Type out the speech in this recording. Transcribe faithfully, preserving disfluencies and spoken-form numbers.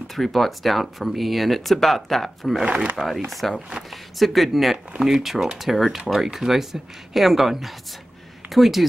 three blocks down from me, and it's about that from everybody. So it's a good net neutral territory, because I said, hey, I'm going nuts. Can we do